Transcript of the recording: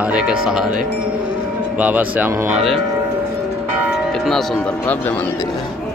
सहारे के सहारे बाबा श्याम हमारे। कितना सुंदर भव्य मंदिर है।